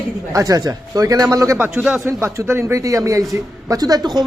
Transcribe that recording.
আচ্ছা আচ্ছা, তো এখানে আমার লগে বাচ্চুদা আছেন, বাচ্চুদার ইনভাইটেই আমি আইছি। বাচ্চুদা, একটু।